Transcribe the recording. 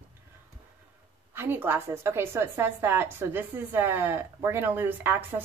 I need glasses. Okay, so it says that, so this is we're going to lose access